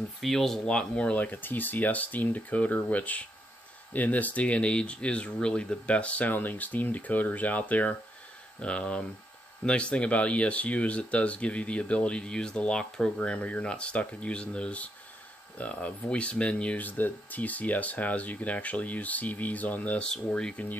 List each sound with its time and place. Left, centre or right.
0.2 s speech: centre